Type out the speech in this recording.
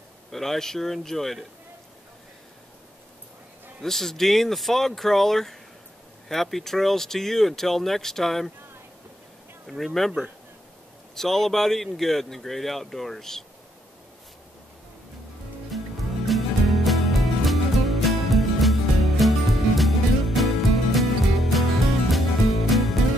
But I sure enjoyed it. This is Dean the Fogcrawler. Happy trails to you until next time. And remember, it's all about eating good in the great outdoors.